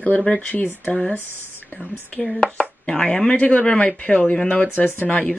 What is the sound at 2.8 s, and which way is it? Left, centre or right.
Speech, centre.